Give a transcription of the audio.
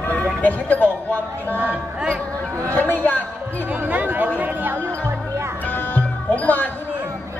แต่ฉันจะบอกความจริงให้ ฉันไม่อยากเห็นพี่ดูถูกเขาอีก ผมมาที่นี่